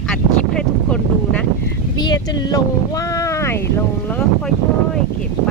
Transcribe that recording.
อัดคลิปให้ทุกคนดูนะ เบียร์จะลงว่ายลงแล้วก็ค่อยๆเก็บไป